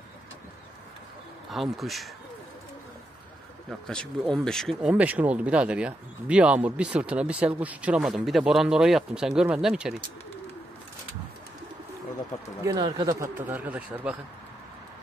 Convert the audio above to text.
Ham kuş. Yaklaşık bir 15 gün. 15 gün oldu birader ya. Bir yağmur, bir sırtına, bir sel kuş uçuramadım. Bir de Boran'ın orayı yaptım. Sen görmedin değil mi içeriği? Orada patladı. Gene arkada patladı arkadaşlar bakın.